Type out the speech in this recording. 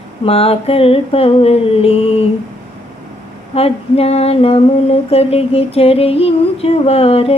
మా కల్పవల్లి. అజ్ఞానమును కలిగి చరించు.